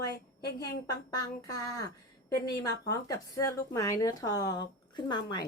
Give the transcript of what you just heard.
เฮงๆ ปังๆ ค่ะ เพนนีมาพร้อมกับเสื้อลูกไม้เนื้อทอขึ้นมาใหม่